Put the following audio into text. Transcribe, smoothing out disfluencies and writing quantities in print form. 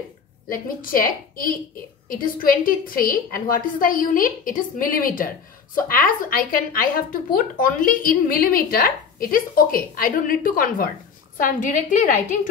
Let me check. It is 23, and what is the unit? It is millimeter. So as I have to put only in millimeter, it is okay. I don't need to convert. So I am directly writing.